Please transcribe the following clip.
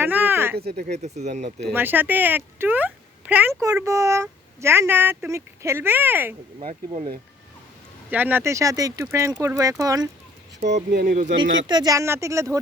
না। চেটে চেটে খাইতেছে জান্নাতে। তোমার সাথে একটু ফ্র্যাঙ্ক করব। জান্নাত, তুমি খেলবে? মা কি বলে? জান্নাতের সাথে একটু ফ্র্যাঙ্ক করব এখন। সব নিয়ে নিল জান্নাত। দেখি তো জান্নাত এগুলো।